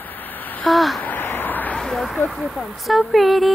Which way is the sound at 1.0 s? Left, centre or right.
Left.